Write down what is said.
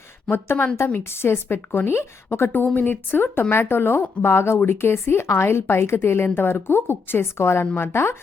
మొత్తం అంతా మిక్స్ చేసి పెట్టుకొని ఒక 2 మినిట్స్ టొమాటోలో బాగా ఉడికేసి ఆయిల్ పైకి తేలేంత వరకు కుక్ చేసుకోవాలన్నమాట.